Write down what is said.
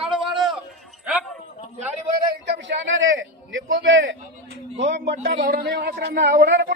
वाळो, वाळो. चारी बैल एकदम शाना रे, निकोबे. खूप मोठा भावराने वासरांना आवडणार.